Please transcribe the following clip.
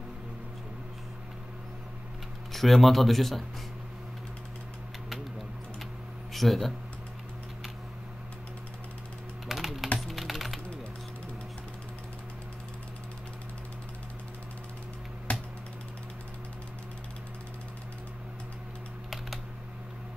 Challenge. Şuraya mantar döşesene. Oğlum daha bir tane. Şuraya da. Lan bu Lee Sin'i gösteriyor gerçi değil mi? İşte.